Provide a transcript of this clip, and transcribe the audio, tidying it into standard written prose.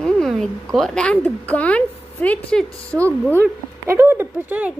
Oh my god, and the gun fits it so good. That was the pistol like.